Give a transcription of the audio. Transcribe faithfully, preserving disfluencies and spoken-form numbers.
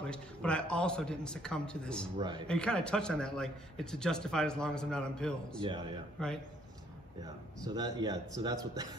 But I also didn't succumb to this. Right. And you kind of touched on that, like it's justified as long as I'm not on pills. Yeah, yeah. Right? Yeah. So that, yeah, so that's what that,